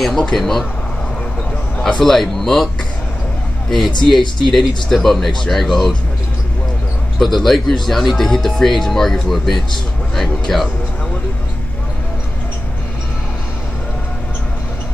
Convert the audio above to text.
Okay, Monk. I feel like Monk and THT, they need to step up next year. I ain't gonna hold you. But the Lakers, y'all need to hit the free agent market for a bench. I ain't gonna count.